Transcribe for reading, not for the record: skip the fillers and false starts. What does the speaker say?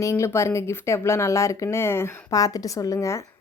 நீங்களும் பாருங்கள், கிஃப்ட் எவ்வளோ நல்லா இருக்குன்னு பார்த்துட்டு சொல்லுங்கள்.